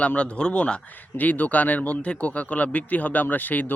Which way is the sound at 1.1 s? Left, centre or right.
Left.